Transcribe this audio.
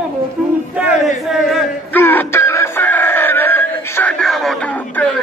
Tutte le sere! Tutte le sere! Scendiamo tutte le